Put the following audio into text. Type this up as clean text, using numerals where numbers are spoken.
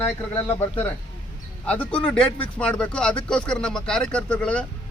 ನಾಯಕರುಗಳೆಲ್ಲ ಬರ್ತಾರೆ. ಅದಕ್ಕೂ date fix ಮಾಡಬೇಕು. ಅದಕ್ಕೋಸ್ಕರ ನಮ್ಮ ಕಾರ್ಯಕರ್ತರುಗಳ.